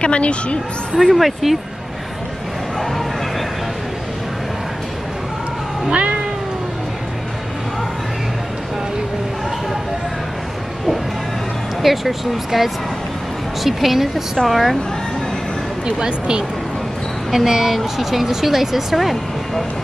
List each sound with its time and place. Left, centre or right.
0.0 s speech: left
0.9 s a woman's voice: centre
2.8 s bow-wow: centre
5.9 s cat: right
11.8 s a woman's voice: centre
16.0 s speech: right
17.3 s a woman's voice: centre